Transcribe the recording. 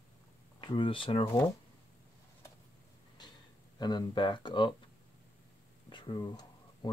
Through the center hole, and then back up through one.